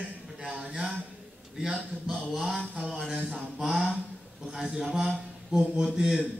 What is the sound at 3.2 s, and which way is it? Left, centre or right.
Mantra, centre.